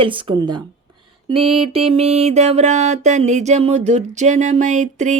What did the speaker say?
తెలుసుకుందాం. నీటి మీద వ్రాత నిజము దుర్జన మైత్రి.